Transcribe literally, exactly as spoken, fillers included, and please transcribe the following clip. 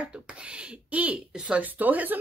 E só estou resumindo.